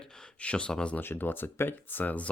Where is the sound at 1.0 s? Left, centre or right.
Left.